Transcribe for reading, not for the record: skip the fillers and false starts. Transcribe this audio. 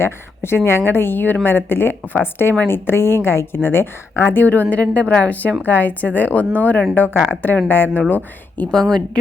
പക്ഷേ ഞങ്ങളുടെ ഈ ഒരു മരത്തിൽ ഫസ്റ്റ് ടൈമാണ് ഇത്രയും കായ്ക്കുന്നത്. ആദ്യം ഒരു 1-2 പ്രാവശ്യം കായ്ച്ചത് ഒന്നോ രണ്ടോ അത്രേ ഉണ്ടായിരുന്നുള്ളൂ. ഇപ്പോൾ അങ്ങ്.